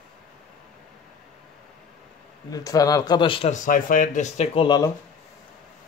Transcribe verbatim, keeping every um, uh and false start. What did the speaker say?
Lütfen arkadaşlar sayfaya destek olalım.